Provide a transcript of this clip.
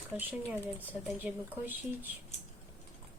Koszenia, więc będziemy kosić.